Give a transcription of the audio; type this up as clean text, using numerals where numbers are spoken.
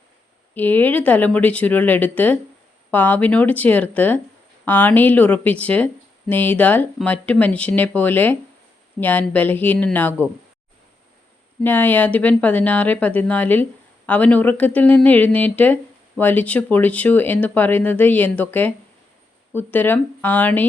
7 തലമുടി ചുരുളെടുത്ത് പാവിനോട് ചേർത്ത് ആണിയിൽ ഉറപ്പിച്ച് നെയ്താൽ മറ്റു മനുഷ്യനെ പോലെ ഞാൻ ബലഹീനനാകും. ന്യായാധിപൻ 16:14 അവൻ ഉറക്കത്തിൽ നിന്ന് എഴുന്നേറ്റ് വലിച്ചു പൊളിച്ചു എന്ന് പറയുന്നത് എന്തൊക്കെ? ഉത്തരം: ആണി.